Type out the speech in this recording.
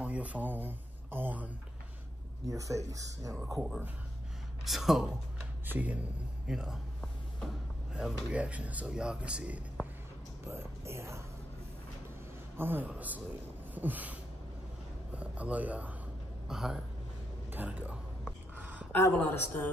On your phone, on your face, and record so she can, you know, have a reaction so y'all can see it. But yeah, I'm gonna go to sleep. But I love y'all. All right, gotta go. I have a lot of stuff.